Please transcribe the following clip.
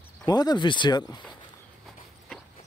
وهذا ال vestiaire.